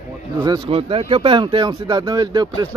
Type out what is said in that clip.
200 conto, né? Que eu perguntei a um cidadão, ele deu o preço.